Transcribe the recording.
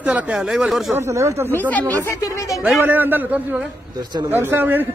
Live ತೋರ್ಸು. ಮೀಸೆ ತಿರುವಿದೆ. Live ಅಂದಲ್ಲ, ತೋರ್ಸು ಇವಾಗ. ದರ್ಶನ. ದರ್ಶನ ಏನಕ್ಕೆ?